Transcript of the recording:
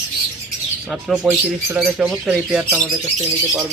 মাত্র 3500 টাকায় চমৎকার এই পেয়ারটা আমাদের কাছ থেকে নিতে পারবেন।